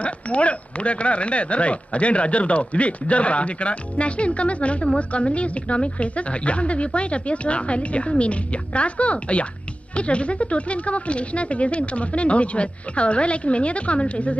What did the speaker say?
మూడు. మూడు ఎక్కడ? రెండే. అదేంటి అది జరుపుతావు? ఇది జరుపురా. ఇది ఇక్కడ. National income is one of the most commonly used economic phrases. And from the viewpoint, it appears to have fairly simple meaning. Rasko! Yeah. It represents the total income of a nation as against the income of an individual. However, like in many other common phrases,